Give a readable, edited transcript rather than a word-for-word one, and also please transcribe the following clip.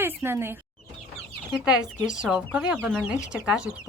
На них. Китайські шовкові, або на них ще кажуть.